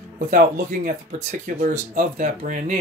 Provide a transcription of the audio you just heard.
without looking at the particulars of that brand name.